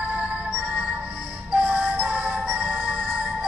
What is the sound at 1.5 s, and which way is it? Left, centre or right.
Music, right.